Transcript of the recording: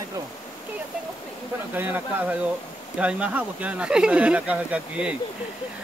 Maestro. Que yo tengo frío. Pero que hay en la casa, yo, que hay más agua que hay en la pila de la casa que aquí.